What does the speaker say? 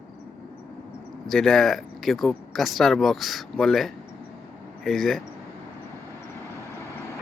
যেটা কেউ কেউ কাঁচরার বক্স বলে। এই যে।